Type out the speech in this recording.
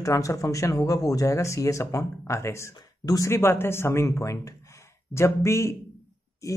Transfer function होगा वो हो जाएगा CS upon RS। दूसरी बात है समिंग पॉइंट। जब भी